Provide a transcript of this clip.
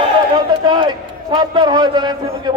বলতে চাই, সাবধান হয়ে যান এনসিপিকে।